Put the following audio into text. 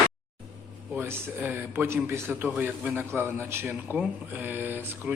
Ось, потім після того, як ви наклали начинку, скручуєте.